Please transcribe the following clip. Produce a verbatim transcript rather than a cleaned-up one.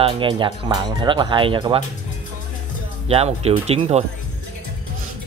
Nghe nhạc mạng rất là hay nha các bác. Giá một triệu chín thôi.